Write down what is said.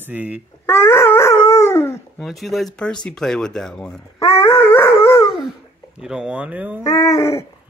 See? Why don't you let Percy play with that one? You don't want to?